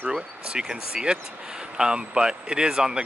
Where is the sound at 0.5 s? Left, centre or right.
Centre.